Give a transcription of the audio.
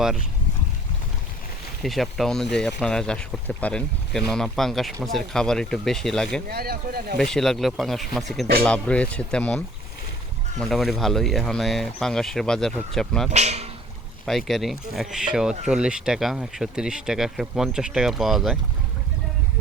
আর হিসাবটা অনুযায়ী আপনারা চাষ করতে পারেন, কেননা পাঙ্গাস মাছের খাবার একটু বেশি লাগে। বেশি লাগলেও পাঙ্গাস মাছে কিন্তু লাভ রয়েছে তেমন, মোটামুটি ভালোই। এখন পাঙ্গাসের বাজার হচ্ছে আপনার পাইকারি 140 টাকা, 130 টাকা, 150 টাকা পাওয়া যায়।